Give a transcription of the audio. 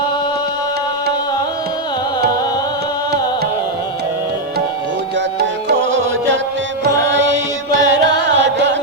खोजत खोजत भई बैरागन।